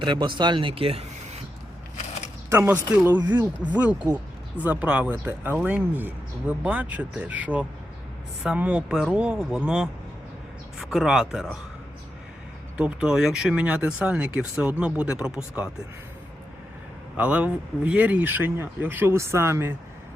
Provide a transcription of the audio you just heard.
Треба сальники та мастило в вилку заправити, але ні. Ви бачите, що само перо, воно в кратерах. Тобто, якщо міняти сальники, все одно буде пропускати. Але є рішення, якщо ви самі.